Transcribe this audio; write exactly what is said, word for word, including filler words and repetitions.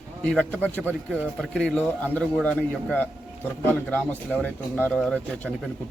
ఈ వ్యక్తపరిచే ప్రక్రియలో అందరూ కూడా ఈ యొక్క తురకపాలెం గ్రామస్తులు ఎవరైతే ఉన్నారో, ఎవరైతే చనిపోయిన కుటుంబ.